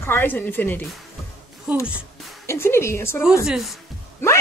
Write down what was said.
Car is an Infiniti. Whose? Infiniti. That's what I want. Whose is? My